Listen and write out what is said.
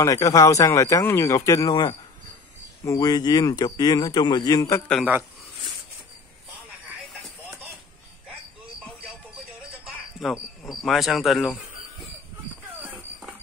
Này cái phao xăng là trắng như ngọc trinh luôn á. Mua quy zin, chụp zin, nói chung là zin tất tần tật. Đâu, mai sang tinh luôn.